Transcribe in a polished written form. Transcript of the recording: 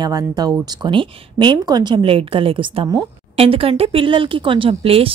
అవంతా ఊడ్చుకొని మేము కొంచెం లేట్గా లెగుస్తాము, ఎందుకంటే పిల్లలకి కొంచెం ప్లేస్.